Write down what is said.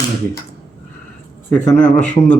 নাকি এখানে আমরা সুন্দর।